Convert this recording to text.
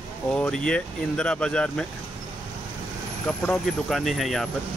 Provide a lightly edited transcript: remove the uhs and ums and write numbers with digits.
और ये इंदिरा बाज़ार में कपड़ों की दुकानें हैं यहाँ पर।